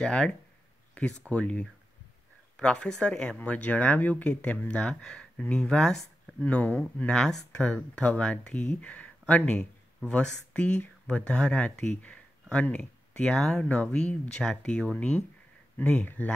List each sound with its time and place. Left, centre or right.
0.0 s speech: centre
1.3 s speech: centre
6.4 s speech: left